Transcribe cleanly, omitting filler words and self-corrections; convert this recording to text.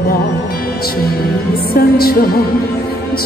望着你相中。